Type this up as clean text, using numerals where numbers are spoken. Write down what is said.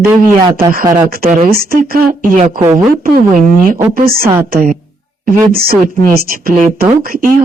Дев'ята характеристика, яку ви повинні описати. Відсутність пліток і